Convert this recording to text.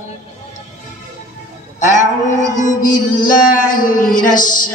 أعوذ بالله من.